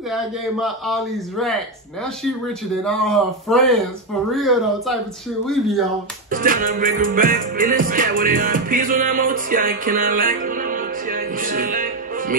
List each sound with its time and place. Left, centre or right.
0.1 s a man's voice: centre
6.3 s music: right